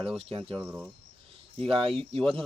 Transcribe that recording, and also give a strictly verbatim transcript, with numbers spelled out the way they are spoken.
ಹಳೆ ಉಸ್ಕೆ ಅಂತ ಹೇಳಿದ್ರು. ಈಗ ಇವತ್ತಿನ.